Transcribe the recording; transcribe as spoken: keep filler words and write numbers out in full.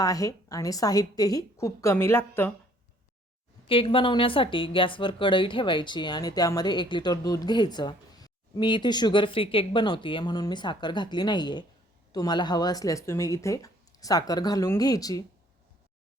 आहे आणि साहित्यही खूप कमी लागतं. केक बनवण्यासाठी गॅसवर कढई ठेवायची आणि त्यामध्ये एक लिटर दूध घ्यायचं. मी इथे sugar free cake बनवते आहे म्हणून मी साखर घातली नाही आहे. तुम्हाला हवं असल्यास तुम्ही इथे साखर घालून घ्यायची.